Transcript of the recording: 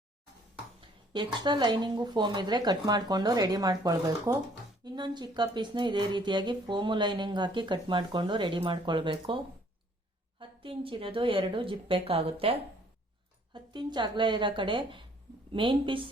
Extra lining foam ಇದ್ದರೆ cut ಮಾಡಿಕೊಂಡು ready ಮಾಡ್ಕೊಳ್ಬೇಕು. ಇನ್ನೊಂದು ಚಿಕ್ಕ ಪೀಸ್ನು ಇದೇ ರೀತಿಯಾಗಿ ಫೋಮು ಲೈನಿಂಗ್ ಹಾಕಿ ಕಟ್ ಮಾಡಿಕೊಂಡು ರೆಡಿ ಮಾಡ್ಕೊಳ್ಬೇಕು. 10 ಇಂಚ್ ಇರೋದು ಎರಡು ಜಿಪ್ ಬೇಕಾಗುತ್ತೆ. 10 ಇಂಚ್ ಅಗಲ ಇರೋ ಕಡೆ ಮೇನ್ ಪೀಸ್.